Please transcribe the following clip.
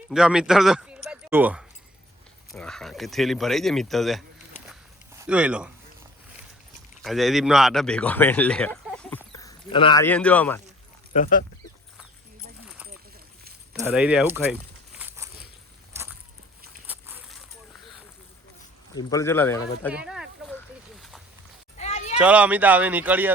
જો આ મિત્ર તો જુઓ. હા, કે થેલી ભરાઈ છે મિત્ર તે જોઈ લો. આ જયદીપનો આટો ભેગો મેળ લે અને આર્યન જો અમાર ધરાઈ રહ્યા એવું ખાઈ. પિમ્પલ ચેલા લેણા બતાજો. ચલો અમિતા, હવે નીકળીએ.